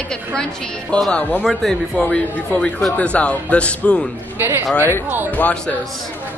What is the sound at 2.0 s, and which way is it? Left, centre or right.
A woman's voice, centre.